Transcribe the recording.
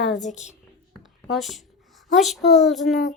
Geldik. Hoş buldunuz.